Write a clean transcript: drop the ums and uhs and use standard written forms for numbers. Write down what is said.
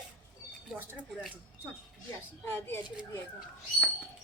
10 টাকা পড়ে আছে, চল দিয়ে আসি। হ্যাঁ, দিয়ে আসি, দিয়ে আসি।